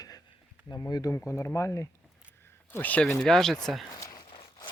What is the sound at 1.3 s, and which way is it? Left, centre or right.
Speech, left.